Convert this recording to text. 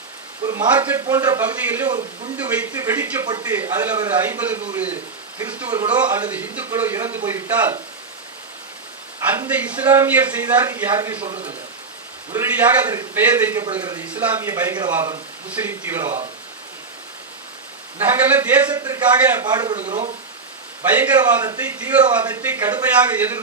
ஒரு மார்க்கெட் போன்ற பகுதிகளில் ஒரு குண்டு வைத்து வெடிக்கப்பட்டு அதில் அவர் 50-100 கிறிஸ்துவர்களோ அல்லது இந்துக்களோ இறந்து போய்விட்டால் அந்த இஸ்லாமியர் செய்தார் நீங்க யாருமே சொல்றதில்லை. உடனடியாக அதற்கு பெயர் வைக்கப்படுகிறது இஸ்லாமிய பயங்கரவாதம், முஸ்லிம் தீவிரவாதம். நாங்கெல்லாம் தேசத்திற்காக பாடுபடுகிறோம், பயங்கரவாதத்தை தீவிரவாதத்தை கடுமையாக எதிர்.